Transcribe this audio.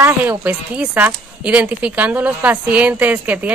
O pesquisa, identificando los pacientes que tienen.